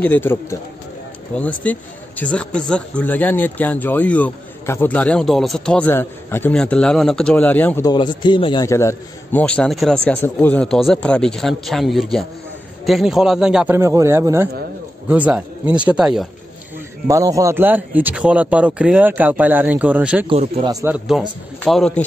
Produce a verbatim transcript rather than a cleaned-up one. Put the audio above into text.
Yangidek turibdi. Полностью chiziq piziq gullagan netgan joyi yo'q. Kapotlari ham xudo xohlasa toza, akkumulyatorlari anaqa joylari ham xudo xohlasa tegmagan akalar. Mashinani kraskasini o'zini toza, probegi ham kam yurgan. Texnik holatidan gapirmay qo'yay buni. Go'zal, minishga tayyor. Balon holatlar, ichki holat, порог крыла, kalpaklarining ko'rinishi ko'rib turasizlar, dons. Поворотник.